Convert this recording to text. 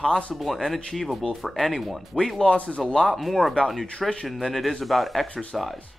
Possible and achievable for anyone. Weight loss is a lot more about nutrition than it is about exercise.